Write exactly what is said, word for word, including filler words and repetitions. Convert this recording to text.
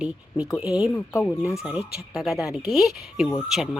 మీకు ఏ మొక్క ఉన్నా సరే చక్కగా దానికి ఇవ్వచ్చు అనమాట.